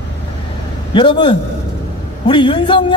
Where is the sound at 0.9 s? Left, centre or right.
Centre.